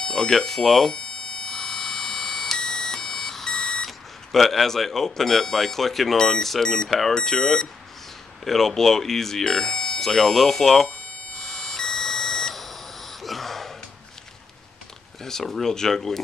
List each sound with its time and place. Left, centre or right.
0.0 s speech: centre
0.9 s alarm: left; by 6.1 s centre
6.1 s speech: centre
6.9 s speech: centre
7.2 s speech: centre
11.3 s beep: centre
15.2 s speech: centre